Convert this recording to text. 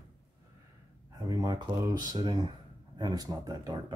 Having my clothes sitting, and it's not that dark.